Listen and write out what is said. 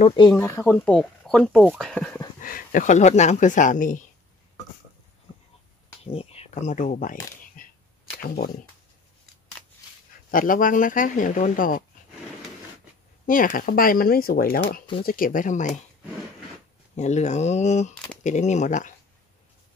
รดเองนะคะ คนปลูก แต่คนรดน้ำคือสามี นี่ก็มาดูใบ ข้างบน ตัดระวังนะคะอย่าโดนดอก เนี่ยค่ะเขาใบมันไม่สวยแล้วมันจะเก็บไว้ทำไม เนี่ยเหลืองเป็นไอ้นี่หมดละ